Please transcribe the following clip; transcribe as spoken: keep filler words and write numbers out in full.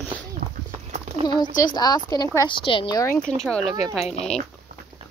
I was just asking a question. You're in control of your pony.